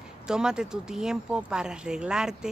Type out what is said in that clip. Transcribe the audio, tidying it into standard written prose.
Tómate tu tiempo para arreglarte.